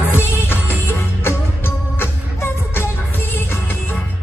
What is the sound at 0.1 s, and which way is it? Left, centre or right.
Music, left.